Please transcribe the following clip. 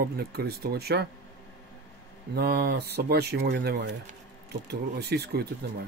Розробник користувача на собачій мові немає. Тобто російської тут немає.